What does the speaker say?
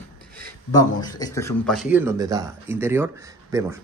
Vamos, esto es un pasillo en donde da interior. Vemos.